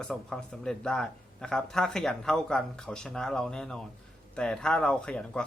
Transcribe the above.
ประสบความสำเร็จได้นะครับ ถ้าขยันเท่ากันเขาชนะเราแน่นอน แต่ถ้าเราขยันกว่า